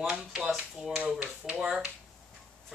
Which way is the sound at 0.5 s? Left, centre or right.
Centre.